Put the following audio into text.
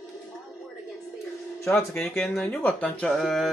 Srácok, egyébként nyugodtan.